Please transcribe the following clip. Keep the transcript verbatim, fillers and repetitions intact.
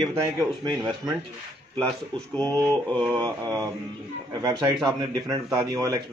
ये बताएं कि उसमें इन्वेस्टमेंट प्लस उसको वेबसाइट्स आपने डिफरेंट बता दी, O L x.